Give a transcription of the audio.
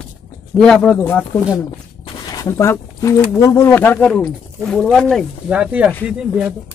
બે આપણે તો વાત કરું તને, પણ તું બોલ બોલ વધારે કરું, એ બોલવાનું નહીં. રાતે હસી હતી ને બે તો.